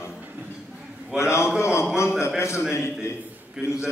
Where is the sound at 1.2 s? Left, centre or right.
Left.